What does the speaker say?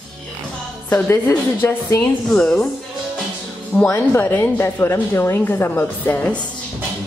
So this is the Justine's Blue. One button, that's what I'm doing because I'm obsessed.